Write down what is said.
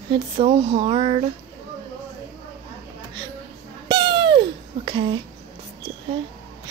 It's so hard. Okay, let's do it.